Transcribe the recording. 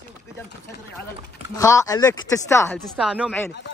لك تستاهل تستاهل نوم عيني.